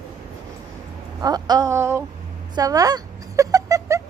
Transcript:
Oh oh, ça va?